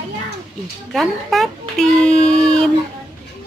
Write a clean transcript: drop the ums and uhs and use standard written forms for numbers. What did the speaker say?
Ikan patin.